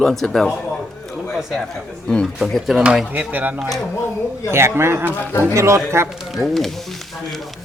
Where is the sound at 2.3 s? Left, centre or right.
Centre.